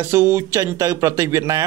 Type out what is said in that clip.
ស៊ូចេញទៅប្រទេសវៀតណាម។